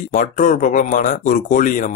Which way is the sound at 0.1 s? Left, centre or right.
Left.